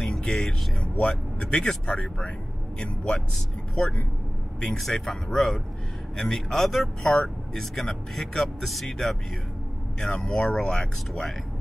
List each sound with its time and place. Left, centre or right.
0.0 s vehicle: centre
2.8 s speech: centre
4.7 s speech: centre